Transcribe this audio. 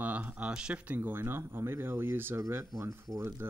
shifting going on. Or maybe I'll use a red one for the